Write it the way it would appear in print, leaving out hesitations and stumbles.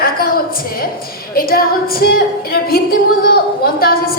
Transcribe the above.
আঁকা হচ্ছে, এটা হচ্ছে, এটার ভিত্তিমূল্য 1000।